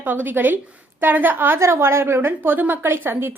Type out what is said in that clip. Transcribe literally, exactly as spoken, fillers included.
பகுதிகளில் தனது ஆதரவாளர்களுடன் பொதுமக்களை சந்தித்து.